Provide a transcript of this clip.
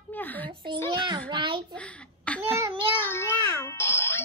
Meow. Say meow, right? Meow, meow, meow.